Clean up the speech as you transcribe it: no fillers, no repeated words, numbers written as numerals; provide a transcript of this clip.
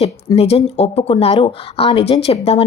నిజం ఒప్పుకున్నారు. ఆ నిజం చెప్దామని.